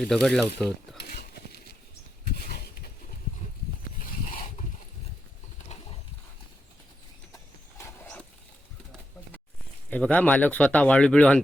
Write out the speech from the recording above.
दगड लावतात. हे बघा, मालक स्वतः वाळू बिळू.